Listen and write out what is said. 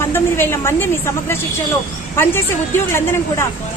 19,000 మంది మీ సమగ్ర శిక్షలో పనిచేసే ఉద్యోగులందరం కూడా.